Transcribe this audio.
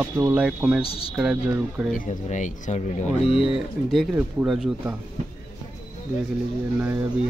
आप लोग like comment subscribe जरूर करें। इसका थोड़ा शॉर्ट वीडियो। और ये देख रहे हो पूरा जूता देख लीजिए, नया भी।